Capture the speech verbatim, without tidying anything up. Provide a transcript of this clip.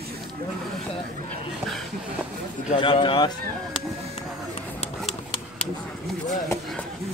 Good job, Josh. Josh.